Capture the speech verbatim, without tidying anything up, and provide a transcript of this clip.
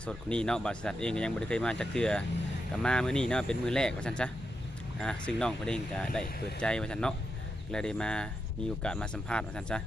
โสดคนนี้เนาะบริษัทเองก็ยังบ่ได้เคยมาจักเทื่อก็มามื้อนี้เนาะเป็นมื้อแรกว่าซั่นซะ อ่าซึ่งน้องเพิ่นเองก็ได้เปิดใจว่าซั่นเนาะ และได้มามีโอกาสมาสัมภาษณ์ว่าซั่นซะ